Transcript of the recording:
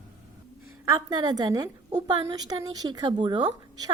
আপনারা জানেন, উপানুষ্ঠানিক শিক্ষা ব্যুরো।